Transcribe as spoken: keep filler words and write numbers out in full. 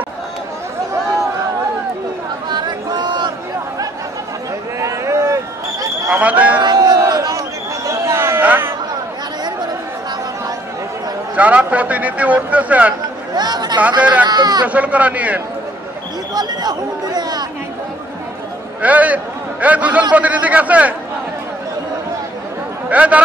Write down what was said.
আমাদের যারা প্রতিনিধি উঠতেছেন তাদের একদম গোসল করা নিয়ে। এই এই দুজন প্রতিনিধি গেছে, এই।